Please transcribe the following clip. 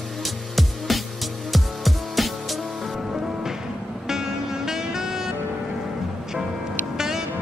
(no speech)